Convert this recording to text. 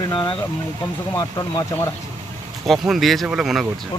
না না, কমসে কম 8 টন মাছ আমার আছে। কখন দিয়েছে বলে মনে করছে?